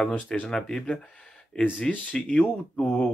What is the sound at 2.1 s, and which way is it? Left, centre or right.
Speech, left.